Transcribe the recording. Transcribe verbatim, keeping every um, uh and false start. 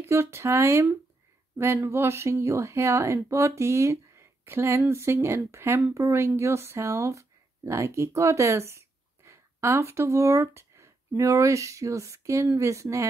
Your time when washing your hair and body, cleansing and pampering yourself like a goddess. Afterward, nourish your skin with